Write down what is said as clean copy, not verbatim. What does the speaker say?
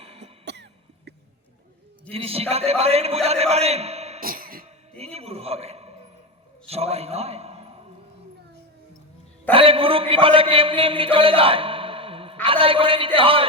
যিনি শিখাতে পারেন, বোঝাতে পারেন, তিনি গুরু হবেন, সবাই নয়। তাহলে গুরু কৃপাটাকে এমনি এমনি চলে যায়, আদায় করে নিতে হয়।